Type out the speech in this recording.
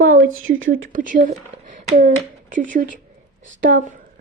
Палець чуть-чуть став.